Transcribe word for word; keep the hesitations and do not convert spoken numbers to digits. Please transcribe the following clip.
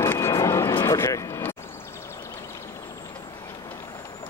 Okay.